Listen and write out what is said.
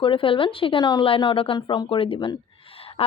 করে ফেলবেন, সেখানে online order confirm করে দিবেন।